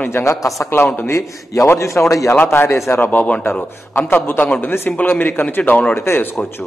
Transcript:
నిజంగా కసక్లా ఉంటుంది. ఎవరు చూసినా కూడా ఎలా తయారు చేశారా బాబు అంటారు, అంత అద్భుతంగా ఉంటుంది. సింపుల్ గా మీరు ఇక్కడ నుంచి డౌన్లోడ్ అయితే చేసుకోవచ్చు.